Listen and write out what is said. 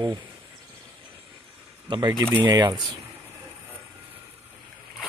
Dá uma erguidinha aí, Alisson.